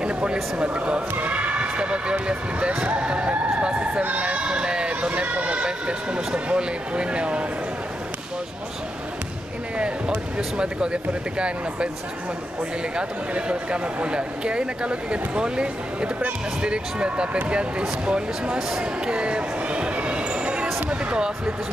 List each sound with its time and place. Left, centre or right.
0.0 s a sound: right
1.1 s speech: right
4.0 s speech: right
4.4 s speech: right
5.2 s speech: right
9.8 s speech: right
12.9 s speech: right
18.7 s a sound: right